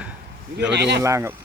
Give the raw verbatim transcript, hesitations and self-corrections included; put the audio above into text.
เดี๋ยวไปดูข้างล่างครับ